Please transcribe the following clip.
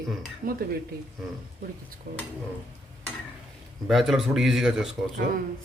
మూత పెట్టి ఉడికించుకోవాలి. బ్యాచిలర్స్ కూడా ఈజీగా చేసుకోవచ్చు.